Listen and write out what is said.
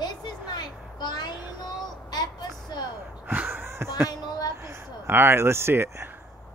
This is my final episode. Final episode. All right, let's see it.